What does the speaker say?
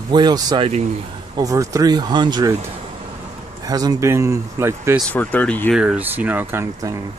Whale sighting, over 300. Hasn't been like this for 30 years, you know, kind of thing.